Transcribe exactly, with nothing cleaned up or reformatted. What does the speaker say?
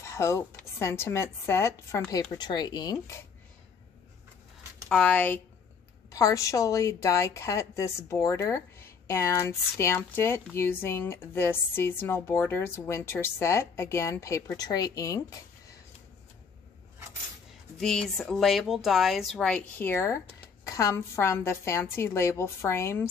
Hope sentiment set from Papertrey Ink. I partially die cut this border and stamped it using this Seasonal Borders winter set, again, Papertrey Ink. These label dies right here come from the Fancy Label Frames.